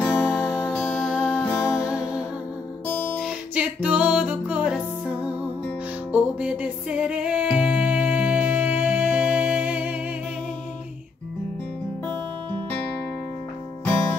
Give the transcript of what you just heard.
De todo o coração obedecerei.